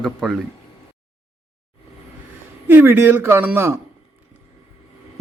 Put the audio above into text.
പള്ളി. ഈ വീഡിയോയിൽ കാണുന്ന